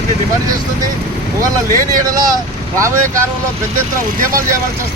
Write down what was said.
Demand చేస్తుంది. ఒకవేళ లేని ఎడల రాబోయే కాలంలో పెద్ద ఎత్తున ఉద్యమాలు చేయవలసి వస్తుంది.